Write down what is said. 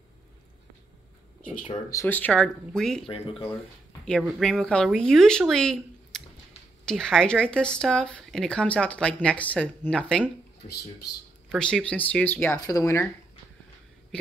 Swiss chard. Swiss chard. Rainbow color. Yeah, rainbow color. We usually dehydrate this stuff and it comes out to like next to nothing. For soups. For soups and stews, yeah, for the winter.